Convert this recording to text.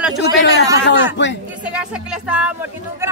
Lo chupé nada más. Después. Dice García que le estaba mordiendo un